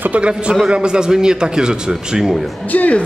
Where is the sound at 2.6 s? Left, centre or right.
Left.